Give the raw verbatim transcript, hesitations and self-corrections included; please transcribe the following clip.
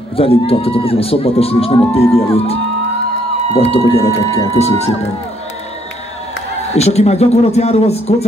Velünk tartotok ezen a szombat estén, és nem a tévé előtt vagytok a gyerekekkel. Köszönjük szépen! És aki már gyakorlat járó, az.